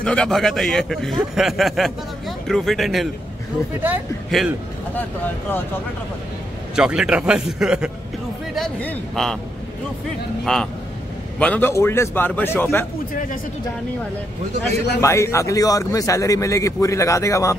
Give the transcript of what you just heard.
का भगत है ये। Truefitt and Hill. Hill. Chocolate truffle. Truefitt and Hill. हाँ हाँ, one of the oldest barber shop है। पूछ रहे हैं जैसे तू जाने वाला है। भाई अगली ऑर्ग में सैलरी मिलेगी पूरी, लगा देगा वहां।